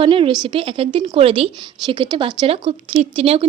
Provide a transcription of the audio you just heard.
ধরনের রেসিপি এক একদিন করে দিই, সেক্ষেত্রে বাচ্চারা খুব তৃপ্তি নিয়েও।